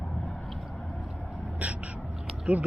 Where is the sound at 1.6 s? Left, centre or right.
Centre.